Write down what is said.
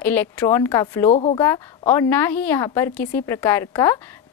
electron का flow होगा और ना ही यहाँ पर किसी प्रकार का